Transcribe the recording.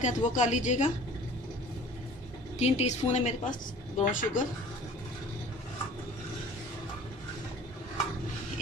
हैं तो वो कर लीजिएगा। 3 टीस्पून है मेरे पास ब्राउन शुगर।